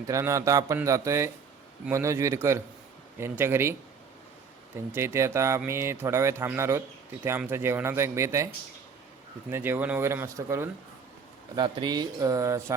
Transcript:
मित्रांनो, आता आपण जातोय मनोज विरकर यांच्या घरी. त्यांच्या इथे आता आम्ही थोडा वेळ थांबणार आहोत. तिथे आमचा जेवणाचा एक बेत आहे. तिथनं जेवण वगैरे मस्त करून रात्री.